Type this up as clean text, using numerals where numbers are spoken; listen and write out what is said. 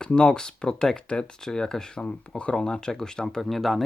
Knox Protected, czyli jakaś tam ochrona czegoś tam pewnie danych.